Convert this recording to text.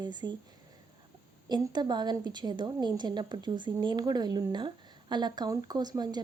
ఎంత బాగా అనిపించేదో నేను చిన్నప్పుడు చూసి నేను కూడా వెళ్ళున్నా. అలా కౌంట్ కోసం అని.